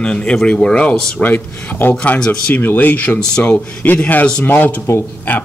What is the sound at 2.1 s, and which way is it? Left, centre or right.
Speech, centre.